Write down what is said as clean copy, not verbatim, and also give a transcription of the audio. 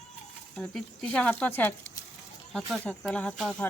তিশা হাত পা ছ্যাক, হাত পা ছ্যাক, তাহলে হাত পা।